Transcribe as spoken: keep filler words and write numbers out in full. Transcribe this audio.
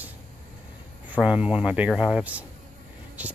From one of my bigger hives. Just